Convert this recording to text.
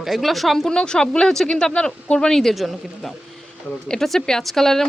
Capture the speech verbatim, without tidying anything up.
এগুলো সম্পূর্ণ সবগুলো হচ্ছে কিন্তু আপনার কোরবানি ঈদের জন্য কিন্তু দাও। এটা হচ্ছে পেঁয়াজ কালারের।